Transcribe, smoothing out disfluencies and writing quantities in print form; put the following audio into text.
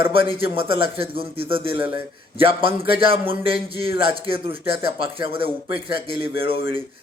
परभणीचे मतं लक्षात घेऊन तिथं दिलेलं आहे. ज्या पंकजा मुंडेंची राजकीयदृष्ट्या त्या पक्षामध्ये उपेक्षा केली वेळोवेळी.